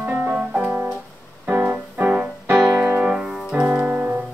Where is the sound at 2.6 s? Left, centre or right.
Right.